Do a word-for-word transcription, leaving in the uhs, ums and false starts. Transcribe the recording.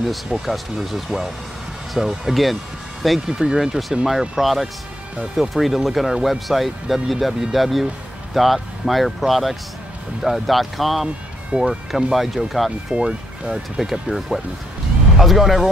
Municipal customers as well. So again, thank you for your interest in Meyer Products. Uh, feel free to look at our website, w w w dot meyer products dot com, or come by Joe Cotton Ford uh, to pick up your equipment. How's it going, everyone?